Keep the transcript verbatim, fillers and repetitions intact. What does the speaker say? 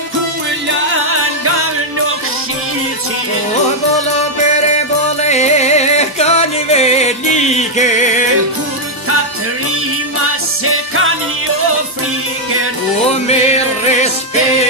Kula nga nuk shiqin. O bolo bere bole kanë velike. Kur ka trima se kanë jo friken. O me respekt.